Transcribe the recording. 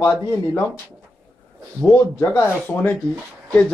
वादी नीलम वो जगह है सोने की कि।